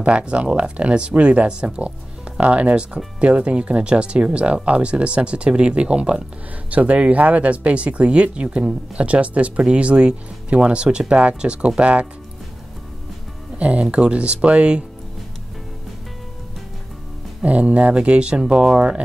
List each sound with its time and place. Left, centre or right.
0.0 s speech: right
6.7 s speech: right
13.6 s speech: right
17.4 s speech: right